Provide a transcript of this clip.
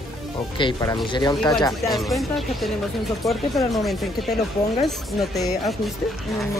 Ok, para mí sería un talla Igual, si te das M. cuenta, acá tenemos un soporte para el momento en que te lo pongas, no te ajuste. En el